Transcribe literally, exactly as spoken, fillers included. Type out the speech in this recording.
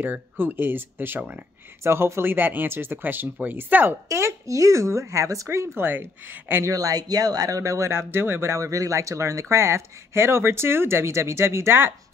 Who is the showrunner. So hopefully that answers the question for you. So if you have a screenplay and you're like, yo, I don't know what I'm doing, but I would really like to learn the craft, head over to w w w dot.